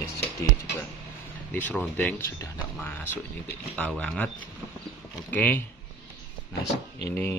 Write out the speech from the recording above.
Jadi juga ini serondeng sudah tidak masuk, ini tahu banget. Oke, nah ini.